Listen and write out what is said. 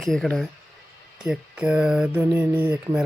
इकडं एक दोन्ही एक.